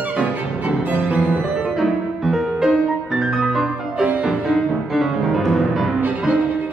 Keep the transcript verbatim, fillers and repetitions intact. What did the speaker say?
(no speech)